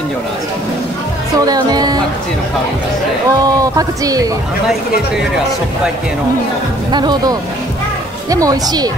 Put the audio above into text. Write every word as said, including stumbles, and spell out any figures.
料の味。そうだよね。パクチーの香りがして。おー、パクチー。甘い系というよりはしょっぱい系の。うん、なるほど。でも美味しい。